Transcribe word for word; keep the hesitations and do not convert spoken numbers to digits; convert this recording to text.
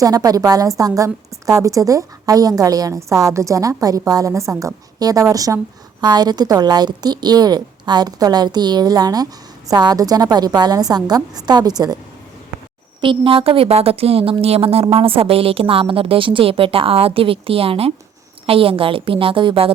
ജനപരിപാലന സംഘം സ്ഥാപിച്ചത് അയ്യങ്കാളിയാണ്. സാധുജന പരിപാലന സംഘം ഏതാ വർഷം? ആയിരത്തി തൊള്ളായിരത്തി ഏഴ്. ആയിരത്തി തൊള്ളായിരത്തി ഏഴിലാണ് സാധുജന പരിപാലന സംഘം സ്ഥാപിച്ചത്. പിന്നാക്ക വിഭാഗത്തിൽ നിന്നും നിയമനിർമ്മാണ സഭയിലേക്ക് നാമനിർദ്ദേശം ചെയ്യപ്പെട്ട ആദ്യ വ്യക്തിയാണ് അയ്യങ്കാളി. പിന്നാക്ക വിഭാഗ.